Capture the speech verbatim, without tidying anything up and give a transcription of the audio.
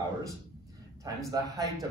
Hours times the height of